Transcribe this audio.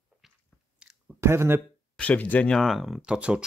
Pewne przewidzenia, to co